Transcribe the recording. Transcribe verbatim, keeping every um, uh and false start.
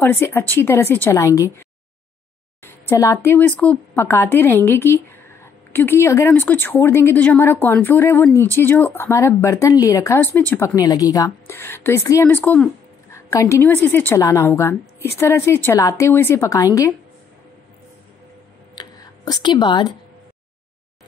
और इसे अच्छी तरह से चलाएंगे। चलाते हुए इसको पकाते रहेंगे कि क्योंकि अगर हम इसको छोड़ देंगे तो जो हमारा कॉर्नफ्लोर है वो नीचे जो हमारा बर्तन ले रखा है उसमें चिपकने लगेगा, तो इसलिए हम इसको कंटिन्यूअस इसे चलाना होगा। इस तरह से चलाते हुए इसे पकाएंगे। उसके बाद।